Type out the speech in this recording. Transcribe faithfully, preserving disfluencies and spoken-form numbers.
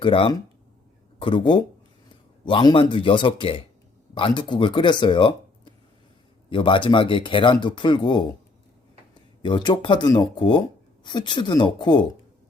그램, 그리고 왕만두 여섯 개 만둣국을 끓였어요. 요 마지막에 계란도 풀고 요 쪽파도 넣고 후추도 넣고.